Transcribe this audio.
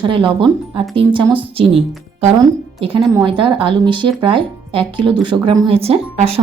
লবণ আর 3 চামচ চিনি, কারণ এখানে ময়দার আলু মিশিয়ে প্রায় 1 কিলো 200 গ্রাম হয়েছে। তার।